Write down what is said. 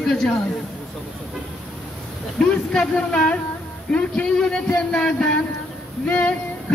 Çıkacağız. Biz kadınlar ülkeyi yönetenlerden ve